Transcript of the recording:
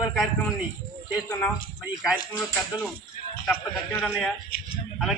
కార్యక్రమాన్ని చేస్తున్నాం. మరి ఈ కార్యక్రమంలో పెద్దలు తప్ప సత్యనారాయణ అలాగే.